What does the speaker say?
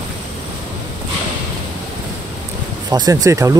发现这条路。